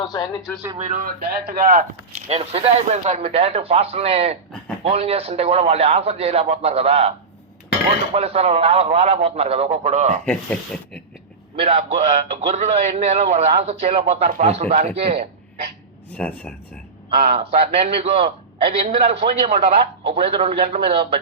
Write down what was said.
అన్ని చూసి మీరు డైరెక్ట్ గా నేను ఫిదా అయిపోయాను సార్. మీరు డైరెక్ట్ ఫాస్టర్ ని ఫోన్ చేస్తుంటే కూడా వాళ్ళు ఆన్సర్ చేయలేకపోతున్నారు కదా, కోటి రూపాయలు ఇస్తారు, రాలేకపోతున్నారు కదా ఒక్కొక్కడు. మీరు ఆ గొర్రెలు ఎన్ని వాళ్ళు ఆన్సర్ చేయలేకపోతున్నారు పాస్టర్ దానికి. Sir sir sir. Sir నేను మీకు అయితే 8:30 ఫోన్ చేయమంటారా? ఇప్పుడైతే 2 గంటలు మీరు.